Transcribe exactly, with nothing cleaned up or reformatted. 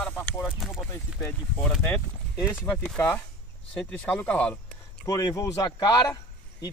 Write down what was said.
Para fora aqui, vou botar esse pé de fora dentro. Esse vai ficar sem triscar no cavalo. Porém, vou usar cara e